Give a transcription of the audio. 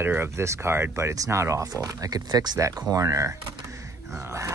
Of this card, but it's not awful. I could fix that corner.